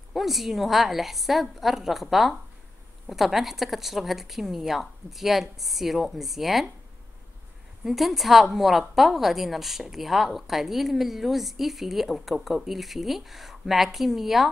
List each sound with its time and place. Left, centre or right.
0.1 s a woman's voice: centre
7.8 s a woman's voice: centre